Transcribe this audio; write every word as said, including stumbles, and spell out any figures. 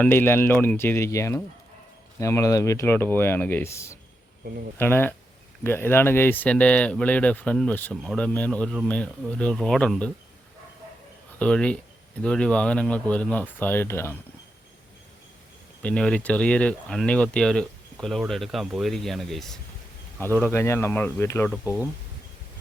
വണ്ടിയിൽ അൺലോഡിങ് ചെയ്തിരിക്കുകയാണ്. നമ്മൾ വീട്ടിലോട്ട് പോവുകയാണ് ഗൈസ്. ആണ് ഇതാണ് ഗൈസ് എന്റെ വിളയുടെ ഫ്രണ്ട് വശം. അവിടെ മെയിൻ ഒരു മെയിൻ ഒരു റോഡുണ്ട്. അതുവഴി ഇതുവഴി വാഹനങ്ങളൊക്കെ വരുന്ന സൈഡിലാണ്. പിന്നെ ഒരു ചെറിയൊരു അണ്ണി കൊത്തിയ ഒരു കൊല കൂടെ എടുക്കാൻ പോയിരിക്കുകയാണ് ഗൈസ്. അതുകൂടെ കഴിഞ്ഞാൽ നമ്മൾ വീട്ടിലോട്ട് പോകും.